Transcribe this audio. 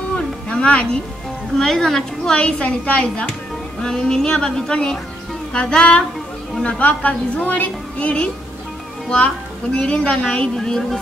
Na maji. Ukimaliza unachukua hii sanitizer, unamiminia hapa vitone kadhaa, unapaka vizuri ili kwa kujilinda na hivi virusi.